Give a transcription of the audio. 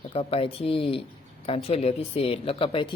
แล้วก็ไปที่การช่วยเหลือพิเศษ แล้วก็ไปที่